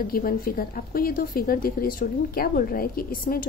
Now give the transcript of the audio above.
Given figure. आपको ये दो फिगर दिख रही है स्टूडेंट, क्या बोल रहा है कि इसमें जो